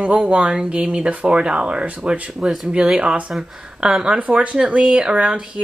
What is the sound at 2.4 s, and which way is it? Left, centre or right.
Speech, centre.